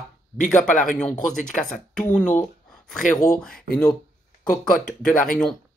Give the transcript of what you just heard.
Big up à La Réunion, grosse dédicace à tous nos frérots et nos cocottes de La Réunion.